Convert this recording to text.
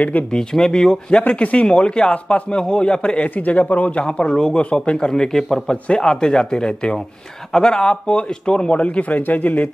के बीच में भी हो, या फिर किसी मॉल के आसपास में हो, या फिर ऐसी जगह पर हो जहां पर लोग शॉपिंग करने के पर्पज से आते जाते रहते हो। अगर आप स्टोर मॉडल की फ्रेंचाइजी लेते